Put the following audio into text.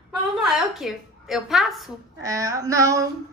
Mas vamos lá, é o quê? Eu passo? É, não.